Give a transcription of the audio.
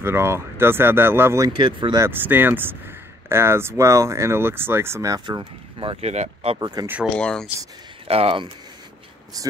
It all. It does have that leveling kit for that stance as well, and it looks like some aftermarket upper control arms. Let's do